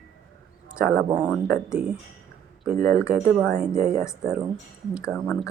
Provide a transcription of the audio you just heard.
చాలా బాగుంటుంది. పిల్లలకైతే బాగా ఎంజాయ్ చేస్తారు. ఇంకా మనకు.